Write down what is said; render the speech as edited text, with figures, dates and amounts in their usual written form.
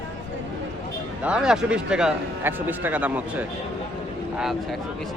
দাম 120 টাকা। 120 টাকা দাম হচ্ছে। আচ্ছা, 120।